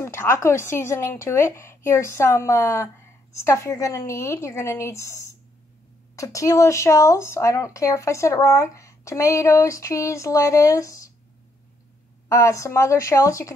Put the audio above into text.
Some taco seasoning to it. Here's some stuff you're going to need. You're going to need tortilla shells. I don't care if I said it wrong. Tomatoes, cheese, lettuce, some other shells. You can